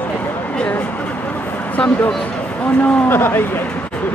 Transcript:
Yeah. Some dogs. Oh no.